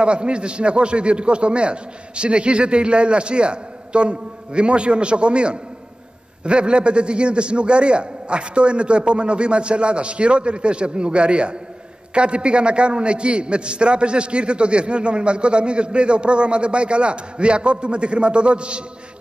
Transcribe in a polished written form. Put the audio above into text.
Αναβαθμίζεται συνεχώς ο ιδιωτικός τομέας. Συνεχίζεται η λαιλασία των δημόσιων νοσοκομείων. Δεν βλέπετε τι γίνεται στην Ουγγαρία; Αυτό είναι το επόμενο βήμα της Ελλάδας. Χειρότερη θέση από την Ουγγαρία. Κάτι πήγαν να κάνουν εκεί με τις τράπεζες και ήρθε το Διεθνές Νομισματικό Ταμείο και τους λέει: το πρόγραμμα δεν πάει καλά. Διακόπτουμε τη χρηματοδότηση.